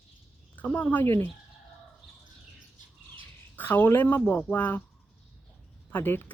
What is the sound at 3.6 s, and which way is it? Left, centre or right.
Speech, left.